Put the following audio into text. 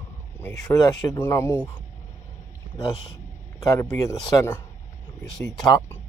Make sure that shit do not move. That's got to be in the center. You see top.